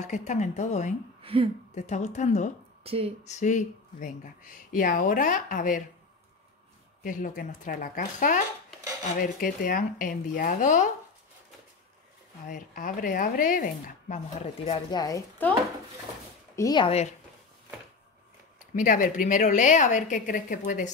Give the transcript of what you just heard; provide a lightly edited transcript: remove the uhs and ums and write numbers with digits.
Que están en todo, ¿eh? ¿Te está gustando? Sí. Sí, venga. Y ahora, a ver, ¿qué es lo que nos trae la caja? A ver qué te han enviado. A ver, abre, abre. Venga, vamos a retirar ya esto. Y a ver. Mira, a ver, primero lee, a ver qué crees que puede